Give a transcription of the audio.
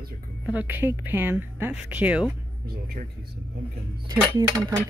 Little cake pan. That's cute. There's little turkeys and pumpkins. Turkeys and pumpkins.